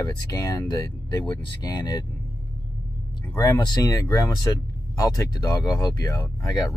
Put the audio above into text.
it scanned. They wouldn't scan it. And Grandma seen it. Grandma said, I'll take the dog. I'll help you out. I got